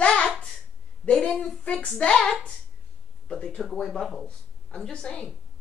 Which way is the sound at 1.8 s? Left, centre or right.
Left.